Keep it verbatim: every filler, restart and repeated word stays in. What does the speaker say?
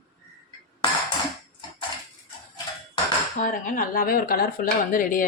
பாருங்கள், நல்லாவே ஒரு கலர்ஃபுல்லாக வந்து ரெடி.